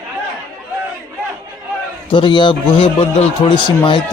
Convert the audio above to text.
तर या गुहेबद्दल थोडीशी माहिती.